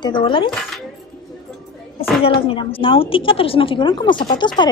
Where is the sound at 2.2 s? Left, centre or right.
Left.